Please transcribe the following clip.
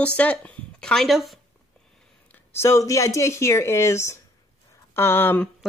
Set, kind of. So the idea here is, let's